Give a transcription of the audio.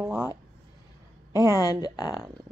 A lot. And